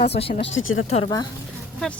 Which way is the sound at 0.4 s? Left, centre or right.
Left.